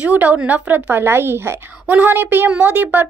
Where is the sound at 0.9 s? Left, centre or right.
Right.